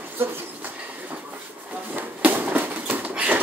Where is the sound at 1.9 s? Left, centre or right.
Right.